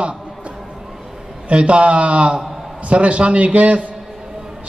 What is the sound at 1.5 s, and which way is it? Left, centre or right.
Speech, right.